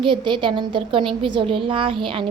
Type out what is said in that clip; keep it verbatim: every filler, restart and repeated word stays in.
घेते. त्यानंतर कणिक भिजवलेला आहे आणि.